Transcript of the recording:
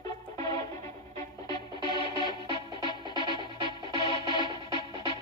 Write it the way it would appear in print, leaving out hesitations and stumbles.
(no speech)